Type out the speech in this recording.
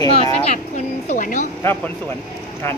เหมาะสำหรับคนสวนเนาะ ถ้าผลสวนทาน